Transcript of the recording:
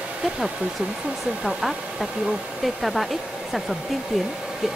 Kết hợp với súng phun sương cao áp Takyo TK3X, sản phẩm tiên tiến, hiện.